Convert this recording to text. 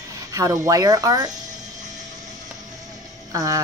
How to wire art.